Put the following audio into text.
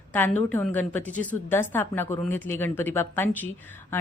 तांदूळ ठेवून गणपतीची सुद्धा स्थापना करून घेतली गणपती बाप्पांची.